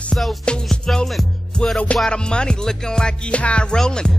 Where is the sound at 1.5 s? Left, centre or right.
Centre.